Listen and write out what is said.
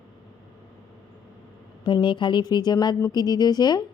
પણ મેં ખાલી ફ્રીઝરમાં જ મૂકી દીધો છે.